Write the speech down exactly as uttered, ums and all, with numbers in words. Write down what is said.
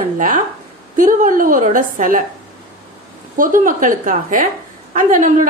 திருவள்ளுவரோட சிலை பொதுமக்களுக்காக அந்த நம்மளோட.